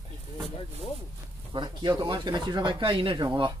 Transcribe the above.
Agora aqui automaticamente já vai cair, né, João? Ó.